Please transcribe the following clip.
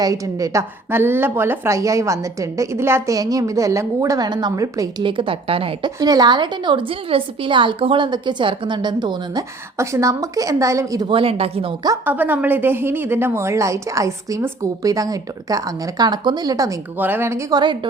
ആയിട്ടുണ്ട് കേട്ടോ. നല്ല പോലെ ഫ്രൈ ആയി വന്നിട്ടുണ്ട്. ഇതിൽ ആ തേങ്ങയും ഇതെല്ലാം കൂടെ വേണം നമ്മൾ പ്ലേറ്റിലേക്ക് തട്ടാനായിട്ട്. പിന്നെ ലാലേട്ടന്റെ ഒറിജിനൽ റെസിപ്പിയിൽ ആൽക്കഹോൾ എന്തൊക്കെയോ ചേർക്കുന്നുണ്ടെന്ന് തോന്നുന്നു. പക്ഷെ നമുക്ക് എന്തായാലും ഇതുപോലെ ഉണ്ടാക്കി നോക്കാം. അപ്പോൾ നമ്മളിത് ഇനി ഇതിന്റെ മുകളിലായിട്ട് ice cream scoop ചെയ്ത് അങ്ങ് ഇട്ട് കൊടുക്കുക. അങ്ങനെ കണക്കൊന്നും ഇല്ല കേട്ടോ, നിങ്ങൾക്ക് കുറേ വേണമെങ്കിൽ കുറേ ഇട്ട്.